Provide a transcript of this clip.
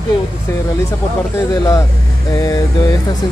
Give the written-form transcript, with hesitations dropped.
Que se realiza por parte de estas.